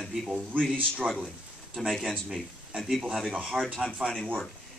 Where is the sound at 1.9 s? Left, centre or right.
Centre.